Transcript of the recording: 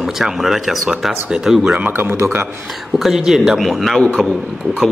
Mu cyamunara cya Swatasi ugahita wiguriramo akamodoka ukajya ugendamo nawe ukaba.